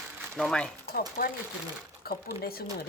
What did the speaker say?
หน่อไม้ ครอบครัวนี้กินข้าวปุ้นได้ซุมื้อ